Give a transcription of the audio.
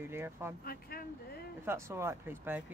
Julia, if I'm... I can do. If that's all right, please, babe.